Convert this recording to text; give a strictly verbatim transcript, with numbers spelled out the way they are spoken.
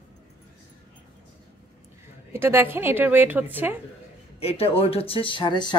এটা দেখেন, এটার ওয়েট হচ্ছে, এটা ওয়েট হচ্ছে সাড়ে সাত।